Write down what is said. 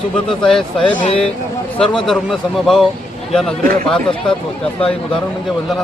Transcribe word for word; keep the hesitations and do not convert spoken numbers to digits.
सोबतच आहे. साहेब हे सर्व धर्म समभाव या नजरेने पाहत असतात. त्यातला एक उदाहरण म्हणजे वंदना.